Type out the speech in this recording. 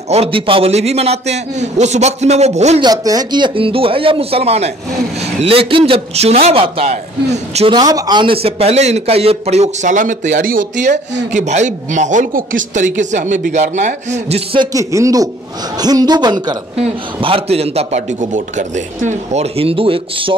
और दीपावली भी मनाते हैं। उस वक्त में वो भूल जाते हैं कि ये हिंदू है या मुसलमान है। लेकिन जब चुनाव आता है, चुनाव आने से पहले इनका ये प्रयोगशाला में तैयारी होती है कि भाई माहौल को किस तरीके से हमें बिगाड़ना है, जिससे कि हिंदू हिंदू बनकर भारतीय जनता पार्टी को वोट कर दे। और हिंदू 100।